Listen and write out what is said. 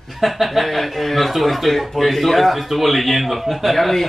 No, Porque estuvo leyendo. Ya mi,